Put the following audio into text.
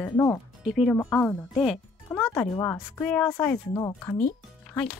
のリフィルも合うので、この辺りはスクエアサイズの紙、はい。